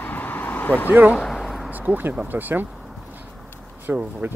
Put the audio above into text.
Квартиру с кухней там совсем. Все в